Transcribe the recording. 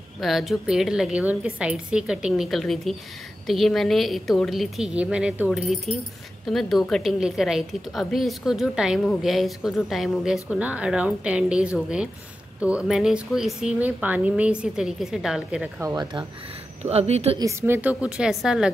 जो पेड़ लगे हुए उनके साइड से ही कटिंग निकल रही थी। तो ये मैंने तोड़ ली थी, ये मैंने तोड़ ली थी, तो मैं 2 कटिंग लेकर आई थी। तो अभी इसको जो टाइम हो गया है, इसको ना अराउंड 10 डेज़ हो गए हैं। तो मैंने इसको इसी में पानी में इसी तरीके से डाल के रखा हुआ था। तो अभी तो इसमें तो कुछ ऐसा लग